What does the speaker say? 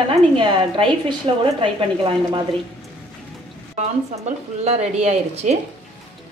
நீங்கள் ட்ரை ஃபிஷ்ஷில் கூட ட்ரை பண்ணிக்கலாம். இந்த மாதிரி ப்ரான் சம்பல் ஃபுல்லாக ரெடி ஆயிடுச்சு.